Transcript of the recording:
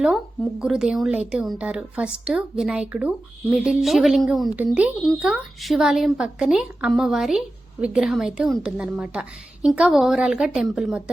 ముగ్గురు దేవుళ్ళు అయితే ఉంటారు. ఫస్ట్ వినాయకుడు, మిడిల్ శివలింగం ఉంటుంది, ఇంకా శివాలయం పక్కనే అమ్మవారి విగ్రహం అయితే ఉంటుందన్నమాట. ఇంకా ఓవరాల్ గా టెంపుల్ మొత్తం.